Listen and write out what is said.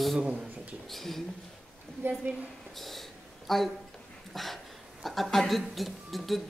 Jasmine. I.